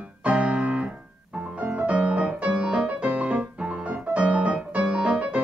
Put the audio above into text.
(no speech)